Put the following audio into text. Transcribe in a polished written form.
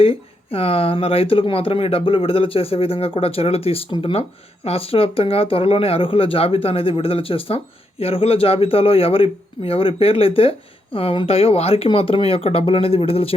రైతులకు మాత్రమే ఈ డబ్బులు విడుదల చేసే విధంగా కూడా చర్యలు తీసుకుంటున్నాం. రాష్ట్ర వ్యాప్తంగా త్వరలోనే అర్హుల జాబితా అనేది విడుదల చేస్తాం. ఈ అర్హుల జాబితాలో ఎవరి ఎవరి పేర్లు అయితే ఉంటాయో వారికి మాత్రమే ఈ యొక్క డబ్బులు అనేది విడుదల.